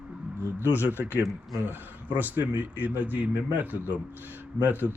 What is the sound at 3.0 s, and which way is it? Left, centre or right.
A man's voice, right.